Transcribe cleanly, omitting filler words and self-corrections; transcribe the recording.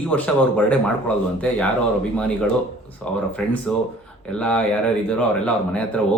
ಈ ವರ್ಷ ಅವ್ರು ಬರ್ಡೇ ಮಾಡ್ಕೊಳ್ಳಲ್ವಂತೆ. ಯಾರೋ ಅವ್ರ ಅಭಿಮಾನಿಗಳು, ಅವರ ಫ್ರೆಂಡ್ಸು ಎಲ್ಲ ಯಾರ್ಯಾರು ಇದ್ದಾರೋ ಅವರೆಲ್ಲ ಅವ್ರ ಮನೆ ಹತ್ರ.